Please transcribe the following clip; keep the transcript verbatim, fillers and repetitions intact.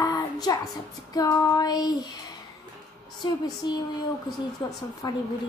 Uh, Jacksepticeye, Super Cereal, because he's got some funny videos.